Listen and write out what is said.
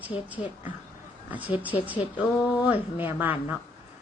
เช็ดเช็ดอ่ะเช็ดเช็ดเช็ดโอ้ย แม่บ้านเนาะ